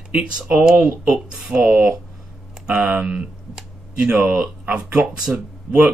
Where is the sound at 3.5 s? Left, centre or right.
Centre.